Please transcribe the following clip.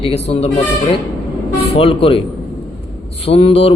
এটিকে সুন্দর মতো করে ফোল্ড করে সুন্দর।